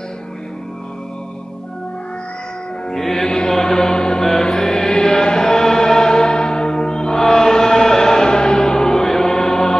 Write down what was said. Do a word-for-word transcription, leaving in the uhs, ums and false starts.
Én vagyok, ne féljetek, alleluja.